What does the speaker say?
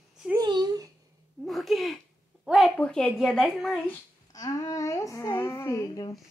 Sim. Por quê? Ué, porque é Dia das Mães. Ah, eu sei, filho.